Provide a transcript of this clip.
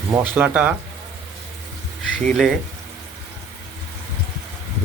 মশলাটা শিলে।